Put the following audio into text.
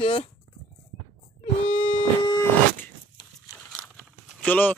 চলো।